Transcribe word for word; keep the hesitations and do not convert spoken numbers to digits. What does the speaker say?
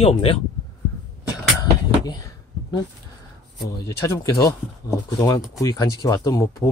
없네요. 자, 여기는 어 이제 차주분께서 어 그동안 구이 간직해 왔던 뭐.